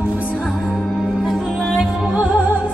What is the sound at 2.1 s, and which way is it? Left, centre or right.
Music, right.